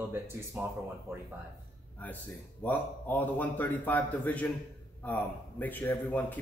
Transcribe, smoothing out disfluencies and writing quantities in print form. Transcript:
Little bit too small for 145. I see. Well, all the 135 division, make sure everyone keep.